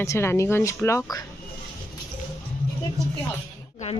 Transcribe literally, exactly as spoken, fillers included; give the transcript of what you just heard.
আছে রানীগঞ্জ ব্লক। গান।